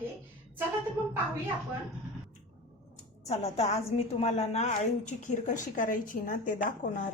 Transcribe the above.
चला तर मग पाहूया आपण. चला तर आज मी तुम्हाला ना अळीवची खीर कशी करायची ना ते दाखवणार.